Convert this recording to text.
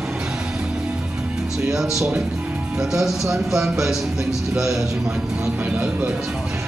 So you had Sonic. That has its own fan base and things today, as you may know, but